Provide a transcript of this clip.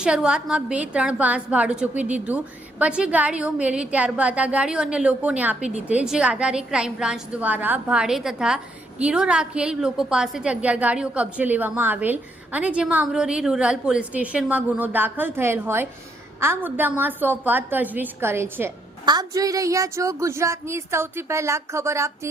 શરૂઆતમાં 2-3 માસ ભાડું ચૂકવી દીધું, પછી ગાડીઓ મેળવી, ત્યારબાદ આ ગાડીઓ અન્ય લોકોને આપી દીધેલ, જે આધારે ક્રાઇમ બ્રાન્ચ દ્વારા ભાડે તથા ગીરો રાખેલ લોકો પાસેથી 11 ગાડીઓ કબજે લેવામાં આવેલ અને જેમાં અમરોલી રૂરલ પોલીસ સ્ટેશનમાં ગુનો દાખલ થયેલ હોય આ મુદ્દામાં સોંપવા તજવીજ કરેલ છે. આપ જોઈ રહ્યા છો ગુજરાતની સૌથી પહેલા ખબર આપતી.